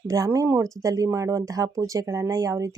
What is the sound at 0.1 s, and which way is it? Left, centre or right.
Speech, right.